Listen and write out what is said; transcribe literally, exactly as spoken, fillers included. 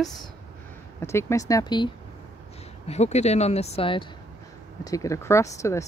I take my Snappy, I hook it in on this side, I take it across to this.